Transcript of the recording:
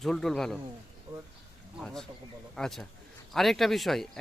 ঝুলটুল ভালো। আচ্ছা, আরেকটা বিষয়।